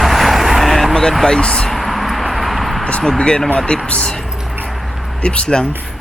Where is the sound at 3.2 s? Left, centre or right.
Left.